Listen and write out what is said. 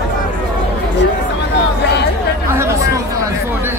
I haven't smoked in like 4 days.